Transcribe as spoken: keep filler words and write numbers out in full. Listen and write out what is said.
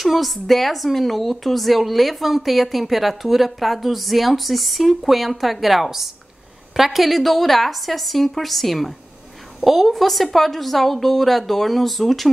Últimos dez minutos eu levantei a temperatura para duzentos e cinquenta graus, para que ele dourasse assim por cima. Ou você pode usar o dourador nos últimos.